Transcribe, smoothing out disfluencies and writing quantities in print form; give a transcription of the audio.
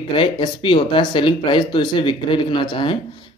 विक्रय SP होता है सेलिंग प्राइस, तो इसे विक्रय लिखना चाहें।